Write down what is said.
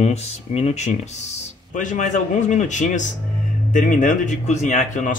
Uns minutinhos. Depois de mais alguns minutinhos, terminando de cozinhar aqui o nosso